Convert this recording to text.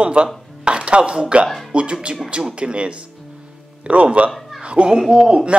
Urumva atavuga, ujye ubyibuke neza. Urumva ubu ngubu.